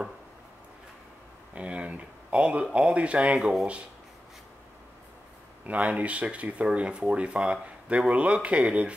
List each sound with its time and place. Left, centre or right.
1.5 s speech: centre
5.7 s speech: right